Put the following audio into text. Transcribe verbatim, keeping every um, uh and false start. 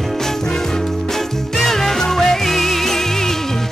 Feeling the way.